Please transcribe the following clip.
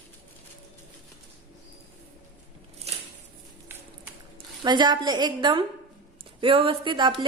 म्हणजे आपले एकदम व्यवस्थित आपले.